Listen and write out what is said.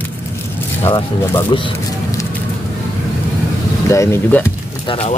Salah sudah bagus. Dan ini juga kita rawat.